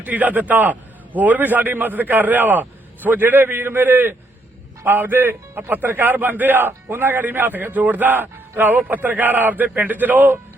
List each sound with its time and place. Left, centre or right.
0.0 s a man's voice: right